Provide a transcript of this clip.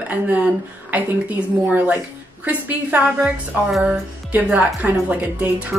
And then I think these more like crispy fabrics give that kind of like a daytime.